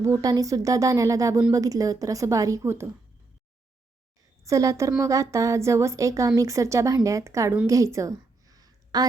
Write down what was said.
बोटाने सुद्धा दाण्याला दाबून बघितलं तर असं बारीक होतं. चला तर मग आता जवस एका मिक्सरच्या भांड्यात काढून घ्यायचं.